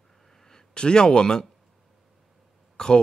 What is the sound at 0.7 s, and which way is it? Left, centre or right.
Speech, left.